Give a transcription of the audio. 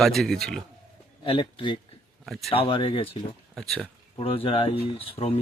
কাজে গেছিল? ইলেকট্রিক। আচ্ছা। টাওয়ারে গেছিল। আচ্ছা। পরিযায়ী শ্রমিক।